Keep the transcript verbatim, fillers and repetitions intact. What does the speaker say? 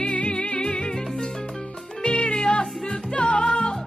Bir yastıkta.